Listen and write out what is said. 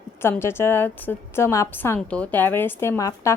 चमच्याचं माप सांगतो त्यावेळेस ते माप.